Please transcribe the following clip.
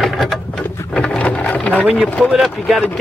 Now when you pull it up, you got to